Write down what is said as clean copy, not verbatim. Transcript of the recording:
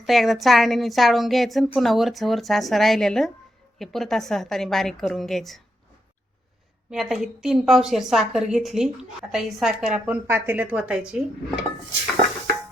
तर एकदा चाळणीने चाळून घ्यायचं आणि पुन्हा वरचं वरचं असं राहिलेलं हे परत असं हाताने बारीक करून घ्यायचं. मी आता ही 3 पावशेर साखर घेतली. आता ही साखर आपण पातेल्यात वतायची.